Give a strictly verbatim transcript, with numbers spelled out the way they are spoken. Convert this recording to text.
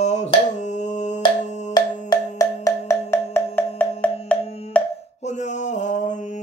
혼양.